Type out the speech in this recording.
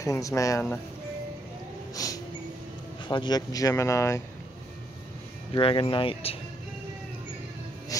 Kingsman, Project Gemini, Dragon Knight.